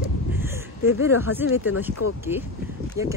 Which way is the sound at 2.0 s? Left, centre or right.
Left.